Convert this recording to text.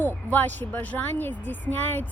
Ваші бажання здійсняються.